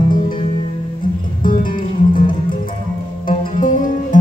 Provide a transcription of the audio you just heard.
(no speech)